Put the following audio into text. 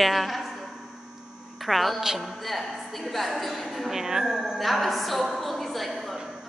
Yeah. Crouch and This. Think about doing that. Yeah. That was so cool. He's like, look.